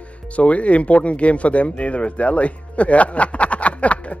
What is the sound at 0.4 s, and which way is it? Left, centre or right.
Speech, left.